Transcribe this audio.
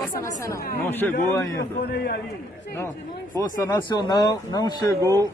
Força Nacional. Não chegou ainda. Não. Força Nacional não chegou.